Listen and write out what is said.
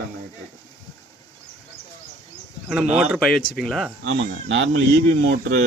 Run ஆகிட்டு இருக்கு. ஆனால் மோட்ரு பை வச்சுப்பீங்களா? ஆமாங்க, normal EB motor.